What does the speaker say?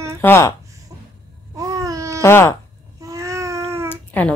Ha. Ha.